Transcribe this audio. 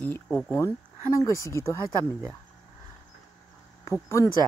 오곤 하는 것이기도 하답니다. 복분자.